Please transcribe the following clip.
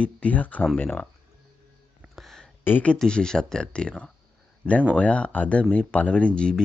30ක් හම්බ වෙනවා. ඒකෙත් විශේෂත්වයක් තියෙනවා. දැන් ඔයා අද මේ පළවෙනි GB.